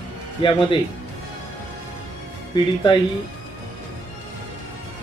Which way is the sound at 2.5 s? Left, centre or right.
Centre.